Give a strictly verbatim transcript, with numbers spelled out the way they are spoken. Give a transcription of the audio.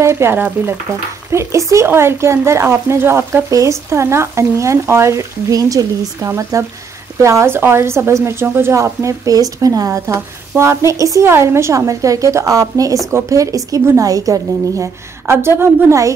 प्यारा भी लगता है। फिर इसी ऑयल के अंदर आपने जो आपका पेस्ट था ना अनियन और ग्रीन चिलीज़ का, मतलब प्याज और सब्ज़ मिर्चों को जो आपने पेस्ट बनाया था, वो आपने इसी ऑयल में शामिल करके तो आपने इसको फिर इसकी भुनाई कर लेनी है। अब जब हम भुनाई।